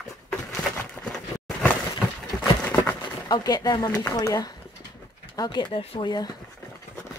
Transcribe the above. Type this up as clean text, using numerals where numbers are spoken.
I'll get there, Mummy, for you. I'll get there for you.